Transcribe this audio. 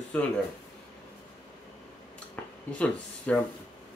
Ça, là. Ça, le système.